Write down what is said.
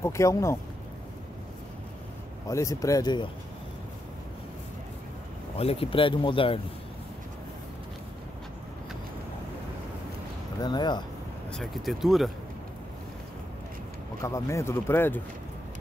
Qualquer um não. Olha esse prédio aí, ó. Olha que prédio moderno. Tá vendo aí, ó? Essa arquitetura. O acabamento do prédio.